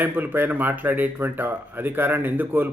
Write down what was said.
పైన మాట్లాడేటువంటి అధికారాన్ని ఎందుకు?